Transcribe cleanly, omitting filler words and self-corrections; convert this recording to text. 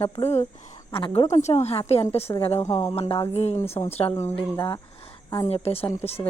అప్పుడు మనకు కూడా కొంచెం హ్యాపీ అనిపిస్తుంది కదా, ఓహో మన డాగి ఇన్ని సంవత్సరాలు ఉండిందా అని చెప్పేసి అనిపిస్తుంది.